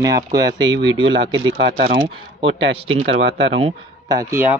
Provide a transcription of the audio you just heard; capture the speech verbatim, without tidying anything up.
मैं आपको ऐसे ही वीडियो ला के दिखाता रहूँ और टेस्टिंग करवाता रहूँ ताकि आप।